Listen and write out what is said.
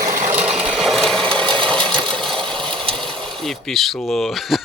І пішло.